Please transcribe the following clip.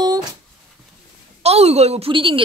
어우, 이거 브리딩.